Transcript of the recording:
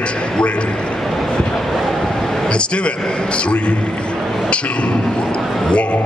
Ready. Let's do it. 3, 2, 1.